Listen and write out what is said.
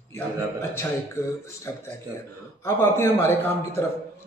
कि आपने अच्छा एक स्टेप तय किया। अब आते हैं हमारे काम की तरफ।